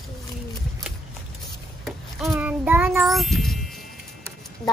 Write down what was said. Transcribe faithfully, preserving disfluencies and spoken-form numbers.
And Donald.